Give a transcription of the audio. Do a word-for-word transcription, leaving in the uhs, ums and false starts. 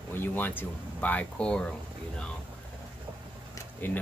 When you want to buy coral, you know. You know.